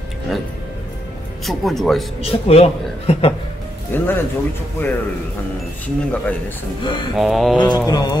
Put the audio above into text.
네, 축구 좋아했습니다. 축구요? 네. 옛날엔 조기 축구회를 한 10년 가까이 했으니까. 그러셨구나.